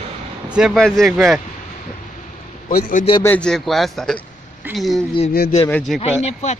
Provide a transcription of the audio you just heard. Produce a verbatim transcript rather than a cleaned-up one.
Ce face cu aia? Unde merge cu asta? Unde merge cu aia? Ai nepoată.